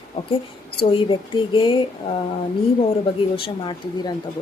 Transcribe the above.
Okay, so ಈ ವ್ಯಕ್ತಿಗೆ ನೀವು ಅವರ ಬಗ್ಗೆ ಯೋಚನೆ ಮಾಡ್ತಿದ್ದೀರಾ ಅಂತ.